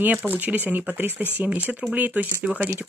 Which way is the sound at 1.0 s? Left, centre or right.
Right.